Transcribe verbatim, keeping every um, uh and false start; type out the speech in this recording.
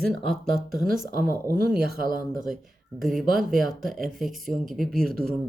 Sizin atlattığınız ama onun yakalandığı gribal veyahut da enfeksiyon gibi bir durum.